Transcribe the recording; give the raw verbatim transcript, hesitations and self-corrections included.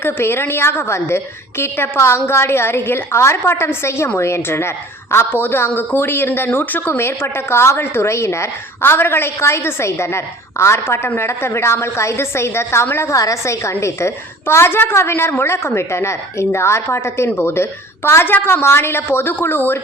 பேரணியாக வந்து கிட்டப்பா அங்காடி அருகில் ஆர்ப்பாட்டம் செய்ய முயன்றனர். அப்போது அங்கு கூடியிருந்த நூற்றுக்கும் மேற்பட்ட காவல்துறையினர் அவர்களை கைது செய்தனர். ஆர்ப்பாட்டம் நடத்த விடாமல் கைது செய்த தமிழக அரசை கண்டித்து பாஜகவினர் முழக்கமிட்டனர். இந்த ஆர்ப்பாட்டத்தின் போது பாஜக மாநில பொதுக்குழு.